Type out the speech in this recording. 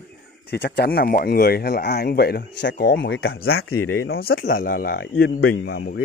Thì chắc chắn là mọi người hay là ai cũng vậy thôi, sẽ có một cái cảm giác gì đấy nó rất là yên bình, mà một cái.